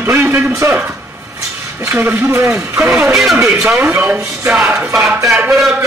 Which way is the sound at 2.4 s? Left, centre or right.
Right.